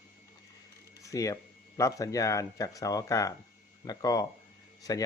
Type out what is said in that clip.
เสียบรับสัญญาณจากเสาอากาศ แล้วก็สัญญาณ